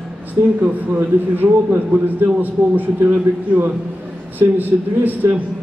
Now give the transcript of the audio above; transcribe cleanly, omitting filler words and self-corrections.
Снимков диких животных были сделаны с помощью телеобъектива 70-200.